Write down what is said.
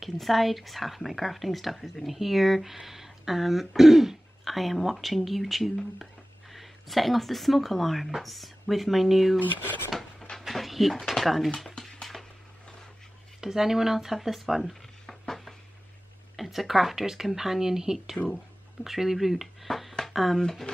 Inside because half my crafting stuff is in here. I am watching YouTube, setting off the smoke alarms with my new heat gun. Does anyone else have this one? It's a Crafter's Companion heat tool. Looks really rude.